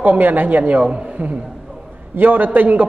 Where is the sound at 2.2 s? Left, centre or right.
Right.